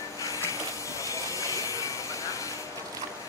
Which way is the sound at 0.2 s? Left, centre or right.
Left.